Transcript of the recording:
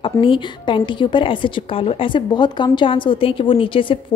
अपनी पैंटी के ऊपर ऐसे चिपका लो। ऐसे बहुत कम चांस होते हैं कि वो नीचे से।